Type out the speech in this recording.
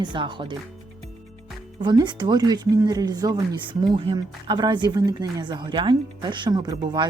Заходи. Вони створюють мінералізовані смуги, а в разі виникнення загорянь першими прибувають.